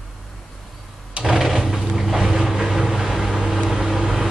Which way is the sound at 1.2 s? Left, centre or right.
Centre.